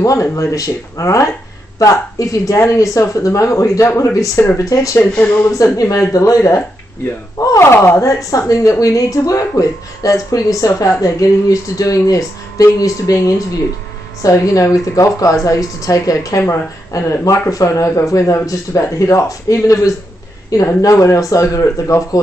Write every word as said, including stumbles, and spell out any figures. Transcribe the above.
Want in leadership, all right? But if you're doubting yourself at the moment, or you don't want to be centre of attention, and all of a sudden you're made the leader, Yeah. oh, that's something that we need to work with. That's putting yourself out there, getting used to doing this, being used to being interviewed. So, you know, with the golf guys, I used to take a camera and a microphone over when they were just about to hit off, even if it was, you know, no one else over at the golf course.